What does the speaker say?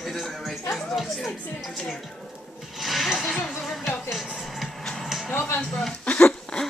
It doesn't told us yet. Continue. Those are the Riverdale kids. No offense, bro.